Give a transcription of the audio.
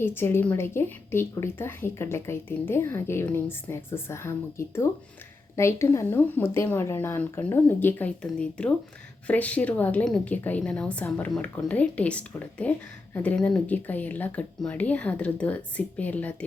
ಈ ಚಳಿ ಮಳೆಗೆ ಟೀ ಕುಡಿತಾ ಈ ಕಡಲೆಕಾಯಿ ತಿಂದೆ. ಹಾಗೆ ಈವ್ನಿಂಗ್ ಸ್ನ್ಯಾಕ್ಸು ಸಹ ಮುಗೀತು. ನೈಟು ನಾನು ಮುದ್ದೆ ಮಾಡೋಣ ಅಂದ್ಕೊಂಡು ನುಗ್ಗೆಕಾಯಿ ತಂದಿದ್ದರು. ಫ್ರೆಶ್ ಇರುವಾಗಲೇ ನುಗ್ಗೆಕಾಯಿನ ನಾವು ಸಾಂಬಾರು ಮಾಡಿಕೊಂಡ್ರೆ ಟೇಸ್ಟ್ ಕೊಡುತ್ತೆ. ಅದರಿಂದ ನುಗ್ಗೆಕಾಯಿ ಎಲ್ಲ ಕಟ್ ಮಾಡಿ ಅದರದ್ದು ಸಿಪ್ಪೆ ಎಲ್ಲ.